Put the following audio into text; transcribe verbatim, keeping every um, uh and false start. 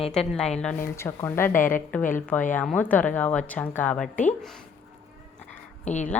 అయితే లైన్లో నిల్చోకుండా డైరెక్ట్ వెళ్ళిపోయాము, త్వరగా వచ్చాం కాబట్టి. ఇలా.